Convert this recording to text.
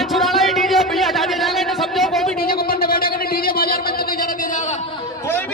चुराना ही डीजे भैया हटा दिया जाएगा, इन्हें समझो कोई भी डीजे को ऊपर नहीं बैठेगा, नहीं डीजे बाजार में नहीं जाना दिया जाएगा कोई भी।